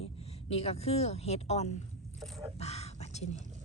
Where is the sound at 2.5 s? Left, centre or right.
Left.